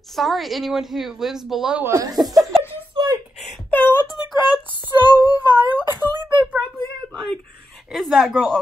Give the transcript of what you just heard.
Sorry, anyone who lives below us. I just like fell onto the ground so violently. They probably heard like, is that girl